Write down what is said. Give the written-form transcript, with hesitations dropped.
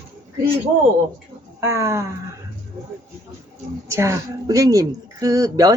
그리고 자, 고객님, 그 면.